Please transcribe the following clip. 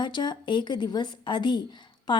एक दिवस आधी.